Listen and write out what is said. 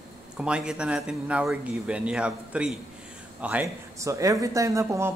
Kung makikita natin in our given, you have 3. Okay? So, every time na